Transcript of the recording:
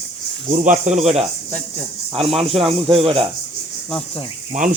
গরু বাট থাকলো কয়টা? চারটা। আর মানুষের আঙ্গুল থাকে কয়টা? পাঁচটা। মানুষ।